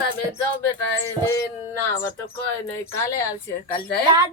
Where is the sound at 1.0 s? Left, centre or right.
Centre.